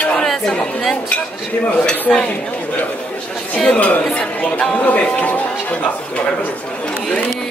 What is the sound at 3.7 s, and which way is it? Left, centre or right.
Speech, left.